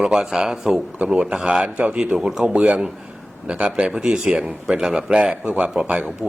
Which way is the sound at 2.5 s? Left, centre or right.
Right.